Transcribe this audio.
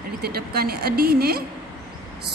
આ રીતે ટપકાને અડીને.